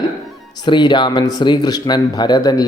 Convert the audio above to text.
Sreeraman, Sreekrishnan, Bharathan,